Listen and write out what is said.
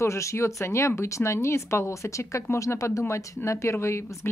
Тоже шьется необычно, не из полосочек, как можно подумать на первый взгляд.